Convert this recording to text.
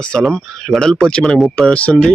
స్థలం వెడల్పు వచ్చి మనకి 30 వస్తుంది.